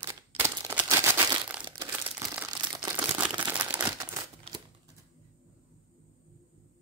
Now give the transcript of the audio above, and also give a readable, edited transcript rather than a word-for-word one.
(no speech)